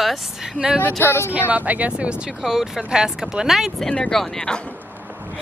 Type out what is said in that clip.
None of the turtles came up. I guess it was too cold for the past couple of nights and they're gone now.